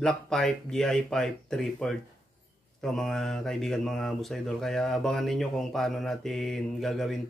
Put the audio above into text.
Black pipe, GI pipe, 3/4. Ito mga kaibigan, mga boss idol. Kaya abangan ninyo kung paano natin gagawin.